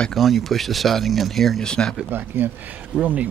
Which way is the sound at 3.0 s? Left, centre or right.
Right.